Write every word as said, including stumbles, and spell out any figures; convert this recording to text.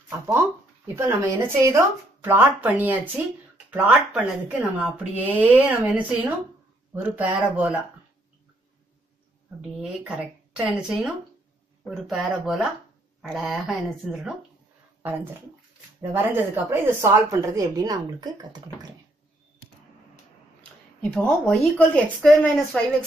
அப்போ இப்போ நம்ம என்ன செய்தோம்? பிளாட் பண்ணியாச்சு. பிளாட் பண்ணதுக்கு நம்ம அப்படியே நம்ம என்ன செய்யணும்? ஒரு பேரபோலா அப்படியே கரெக்டாக என்ன செய்யணும்? ஒரு பேரபோலா அழகாக என்ன செஞ்சிடணும்? வரைஞ்சிடணும். இதை வரைஞ்சதுக்கு அப்புறம் இதை சால்வ் பண்றது எப்படின்னு நான் உங்களுக்கு கற்றுக் கொடுக்குறேன். இப்போ y equal to x square minus five x.